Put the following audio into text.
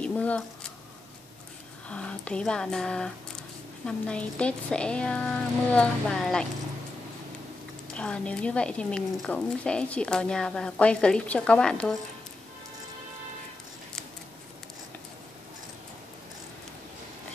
Mưa. Thấy bảo là năm nay Tết sẽ mưa và lạnh. Nếu như vậy thì mình cũng sẽ chỉ ở nhà và quay clip cho các bạn thôi.